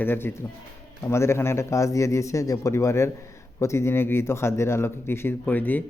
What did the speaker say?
চিত্র। আমাদের এখানে একটা কাজ দিয়ে দিয়েছে যে পরিবারের প্রতিদিনের গৃহীত খাদ্যের আলোকে কৃষির পরিধি।